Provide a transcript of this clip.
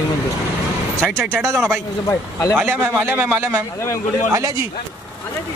Side side side आ जाओ ना भाई। Alia ma'am, Alia ma'am, Alia ma'am, Alia ji.